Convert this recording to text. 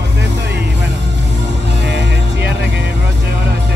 Contento y bueno, el cierre que es el broche de oro de este.